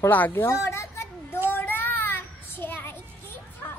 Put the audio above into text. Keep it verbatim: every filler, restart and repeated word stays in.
थोड़ा आगे आओ।